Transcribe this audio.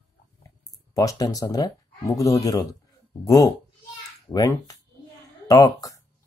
Past tense ಅಂದರೆ ಮುಗಿದು ಹೋಗಿರೋದು. Go, went, talk.